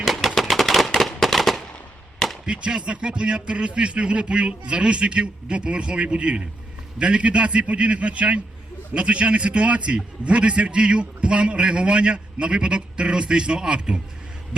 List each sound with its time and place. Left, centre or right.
0.0 s gunshot: centre
0.9 s a sound: centre
2.5 s a man's voice: right